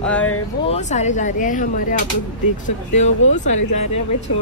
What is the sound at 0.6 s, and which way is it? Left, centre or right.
Speech, left.